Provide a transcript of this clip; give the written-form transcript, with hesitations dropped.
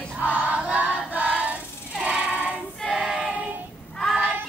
All of us can say, I.